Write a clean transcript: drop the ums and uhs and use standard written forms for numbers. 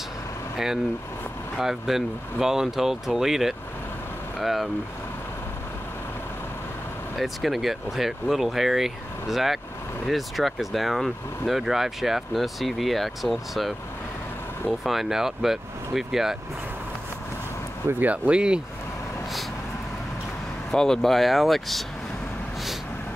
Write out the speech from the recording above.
And I've been voluntold to lead it. It's gonna get a little hairy. Zach, his truck is down, no drive shaft, no CV axle, so we'll find out. But we've got Lee, followed by Alex.